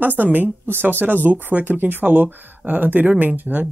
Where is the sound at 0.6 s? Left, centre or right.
Right.